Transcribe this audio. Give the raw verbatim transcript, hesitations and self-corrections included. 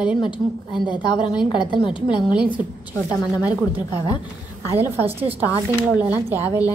மற்றும் அந்த தாவரங்களின் கடத்தல் மற்றும் விலங்குகளின் சுற்றோட்டம் அந்த மாதிரி கொடுத்துருக்காங்க. அதில் ஃபஸ்ட்டு ஸ்டார்டிங்கில் உள்ளதெல்லாம் தேவையில்லை.